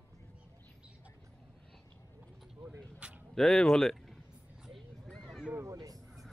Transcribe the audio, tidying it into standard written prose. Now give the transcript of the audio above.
Jai Bhole.